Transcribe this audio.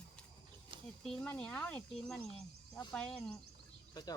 นี่ตีนมันนี่ เอานี่ตีนมันนี่ เอาไปอัน เขาเจ้า